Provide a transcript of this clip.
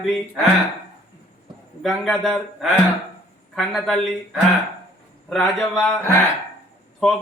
గంగాధర్, కన్న తల్లి రాజవ్వ.